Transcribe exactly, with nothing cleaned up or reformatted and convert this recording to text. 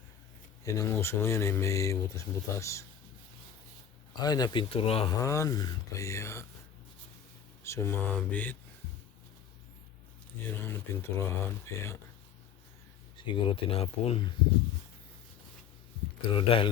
Yan ang uso ngayon eh, may butas-butas. Ay, napinturahan. Kaya sumabit. Yan ang napinturahan. Kaya siguro tinapon. Pero dahil